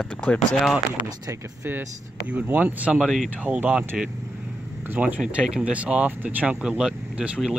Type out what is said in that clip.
The clips out, you can just take a fist. You would want somebody to hold on to it, because once we've taken this off, the chunk will just release.